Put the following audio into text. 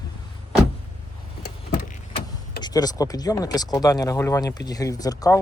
Чотири склопідйомники, складання, регулювання, підігрів дзеркал.